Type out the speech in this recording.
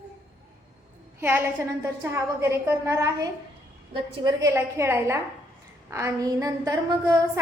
हे आल्याच्या नंतर चहा वगैरे करणार आहे. गच्चीवर गेला खेळायला आणि नंतर मग.